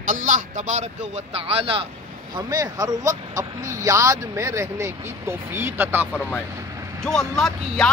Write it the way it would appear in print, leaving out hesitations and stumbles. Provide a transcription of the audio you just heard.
अल्लाह तबारक व तआला हमें हर वक्त अपनी याद में रहने की तौफीक अता फरमाए। जो अल्लाह की याद।